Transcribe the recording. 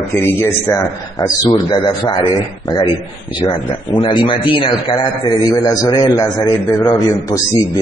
Qualche richiesta assurda da fare? Magari dice, guarda, una limatina al carattere di quella sorella sarebbe proprio impossibile.